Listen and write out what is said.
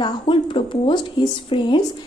Rahul proposed his friends.